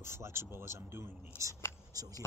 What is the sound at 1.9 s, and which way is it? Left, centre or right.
Speech, right.